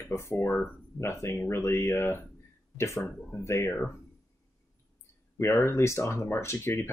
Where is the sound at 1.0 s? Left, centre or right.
Left.